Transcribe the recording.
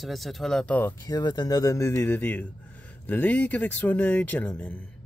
Mr. Twilight Bark here with another movie review. The League of Extraordinary Gentlemen.